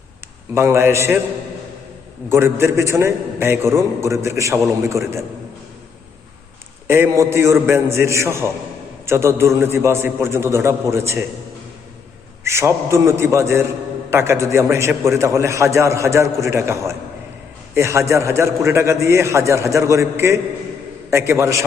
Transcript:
বাংলাদেশের গরিবদের পেছনে ব্যয় করুন, গরিবদেরকে স্বাবলম্বী করে দেন। এই মতিউর বেনজির সহ যত দুর্নীতিবাজ এ পর্যন্ত ধরা পড়েছে, সব দুর্নীতিবাজের টাকা যদি আমরা হিসেব করি তাহলে হাজার হাজার কোটি টাকা হয়। এই হাজার হাজার কোটি টাকা দিয়ে হাজার হাজার গরিবকে একেবারে।